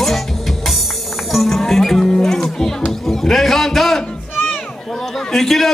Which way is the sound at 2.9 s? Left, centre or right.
Centre.